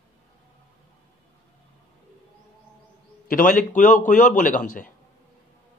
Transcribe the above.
कि तुम्हारे लिए कोई और बोलेगा हमसे?